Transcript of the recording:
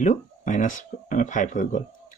-5 হৈ গ'ল।